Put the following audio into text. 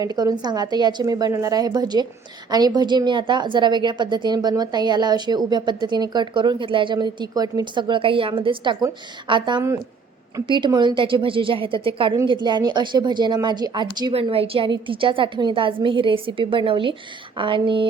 करून सांगा. आता याचे मी बनवणार आहे भजे आणि भजे मी आता जरा वेगळ्या पद्धतीने बनवत नाही, याला असे उभ्या पद्धतीने कट करून घेतलं. याच्यामध्ये तिखट मीठ सगळं काही यामध्येच टाकून आता पीठ म्हणून त्याचे भजे जे आहेत तर ते काढून घेतले. आणि असे भजे ना माझी आजी बनवायची आणि तिच्याच आठवणीत आज मी ही रेसिपी बनवली. आणि.